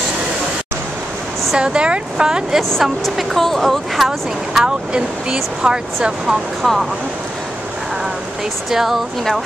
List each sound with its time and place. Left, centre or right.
1.6 s speech: centre
2.8 s speech: centre
4.6 s speech: centre
6.6 s speech: centre
8.6 s speech: centre